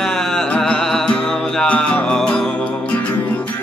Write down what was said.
No.